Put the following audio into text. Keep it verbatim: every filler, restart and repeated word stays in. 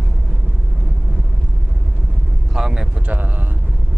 다음에 보자.